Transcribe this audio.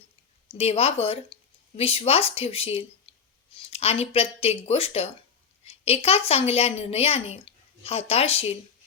देवावर विश्वास ठेवशील आणि प्रत्येक गोष्ट एका चांगल्या निर्णयाने हाताळशील.